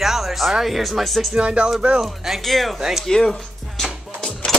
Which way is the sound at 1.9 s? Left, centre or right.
Centre.